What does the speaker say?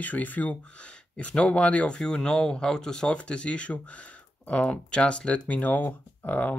If nobody of you know how to solve this issue, just let me know.